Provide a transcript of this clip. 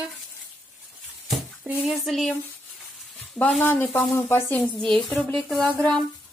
Привезли. Бананы, по-моему, по 79 рублей килограмм.